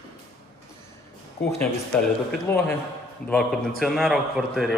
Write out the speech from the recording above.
Кухня від стелі до підлоги, два кондиціонера в квартирі.